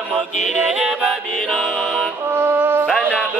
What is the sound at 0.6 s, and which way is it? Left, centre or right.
Music, centre.